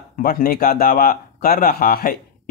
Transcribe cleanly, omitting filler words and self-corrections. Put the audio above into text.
बढ़ने का दावा कर रहा है।